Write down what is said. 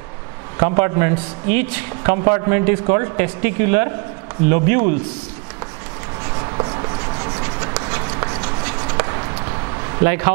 Compartments. Each compartment is called testicular lobules. Like how